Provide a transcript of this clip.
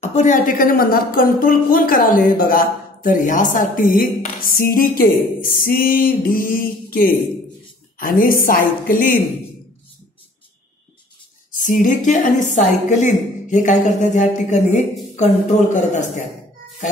आपण या ठिकाणी म्हणणार कंट्रोल कोण कराले बघा, तर ह्यासाठी CDK आणि सायक्लिन, CDK आणि सायक्लिन हे काय करतात या ठिकाणी कंट्रोल करत असतात. काय?